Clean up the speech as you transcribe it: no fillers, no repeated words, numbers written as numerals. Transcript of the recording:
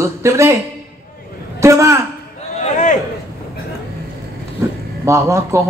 对不对？对吗？嘛，我讲。